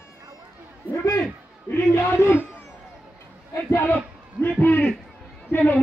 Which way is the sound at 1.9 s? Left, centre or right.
Left.